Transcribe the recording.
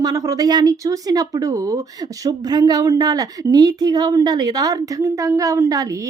మన హృదయాన్ని చూసినప్పుడు శుభ్రంగా ఉండాలి, నీతిగా ఉండాలి, యథార్థంగా ఉండాలి.